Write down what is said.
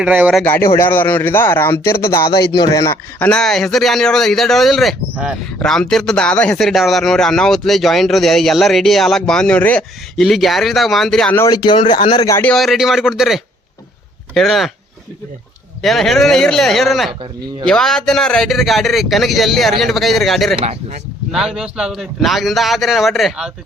Driver ಗಾಡಿ ಹೊಡ್ಯಾರದಾರ ನೋಡ್ರಿ. ಇದ ರಾಮತೀರ್ಥ ದಾದಾ ಐತಿ ನೋಡ್ರಿ. ಅಣ್ಣ, ಅಣ್ಣ ಹೆಸರು ಏನು ಇರೋದು? ಇದೇ ಇಡೋದಿಲ್ರಿ? ರಾಮತೀರ್ಥ ದಾದಾ ಹೆಸರು ಇಡಾರ್ದಾರ ನೋಡ್ರಿ. ಅಣ್ಣ ಹೊತ್ಲೆ ಜಾಯಿಂಟ್ ಇರೋದು ಎಲ್ಲ ರೆಡಿ ಆಲಾಕ್ ಬಂದ್ ನೋಡ್ರಿ. ಇಲ್ಲಿ ಗ್ಯಾರೇಜ್ದಾಗ ಬಂದ್ರಿ. ಅಣ್ಣ ಒಳಗೆ ಕೇಳ್ರಿ. ಅಣ್ಣರ ಗಾಡಿ ಯಾವಾಗ ರೆಡಿ ಮಾಡಿ ಕೊಡ್ತೀರಿ ಹೇಳ್ರಣ್ಣ. ಏನ ಹೇಳ್ರಣ್ಣ, ಇರ್ಲಿ ಹೇಳ್ರಣ್ಣ. ಯಾವಾಗ ಆತನ ರೆಡಿ ರೀ ಗಾಡಿ ರೀ? ಕನಕ ಜಲ್ದಿ ಅರ್ಜೆಂಟ್ ಬೇಕಾಗಿದ್ರಿ ಗಾಡಿ ರೀ. 4 ದಿವಸ ಆಗುದೈತಿ. 4 ದಿನದ ಆತ್ರಿ ಒಟ್ರಿ. ಆಗ್ತೈತಿ.